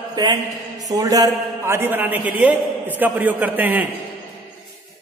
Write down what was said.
Paint, solder आदि बनाने के लिए इसका प्रयोग करते हैं।